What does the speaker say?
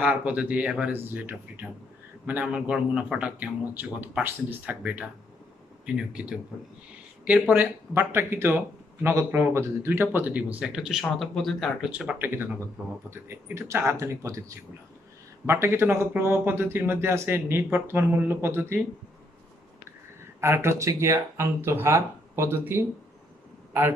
হার পদ্ধতি, average rate of return, মানে আমার গড় মুনাফাটা কেমন হচ্ছে, কত পার্সেন্টেজ থাকবে এটা বিনিয়োগকৃত উপরে। এরপরে বাট্টাকৃত নগদ প্রবাহ পদ্ধতি, দুইটা পদ্ধতি বলছে, একটা হচ্ছে সনাতন পদ্ধতি আর একটা হচ্ছে বাট্টাকৃত নগদ প্রবাহ পদ্ধতি। এটা হচ্ছে আধুনিক পদ্ধতি যেগুলো। বাট্টাকৃত নগদ প্রবাহ পদ্ধতির মধ্যে আছে নিট বর্তমান মূল্য পদ্ধতি, আর একটা হচ্ছে গিয়া আন্তঃহার পদ্ধতি, আর